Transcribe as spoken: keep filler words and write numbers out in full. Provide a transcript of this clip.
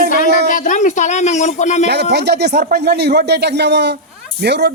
Contract చేస్తున్నాం, మీ స్థలమే మేము కొనుక్కున్నాం మేము. లేదా పంచాయతీ సర్పంచ్ నీ రోడ్డు వేయటానికి మేము మేము రోడ్డు.